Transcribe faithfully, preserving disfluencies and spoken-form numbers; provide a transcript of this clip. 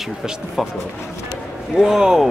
Shut the fuck up. Whoa!